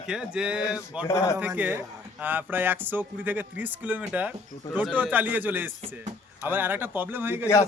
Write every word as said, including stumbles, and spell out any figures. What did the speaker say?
যে বর্ধমান থেকে প্রায় একশো কুড়ি থেকে ত্রিশ কিলোমিটার টোটো চালিয়ে চলে এসেছে। আবার আর একটা প্রবলেম হয়ে গেছে।